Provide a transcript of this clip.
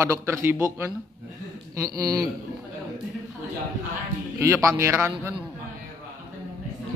Dokter sibuk kan. Iya, pangeran kan.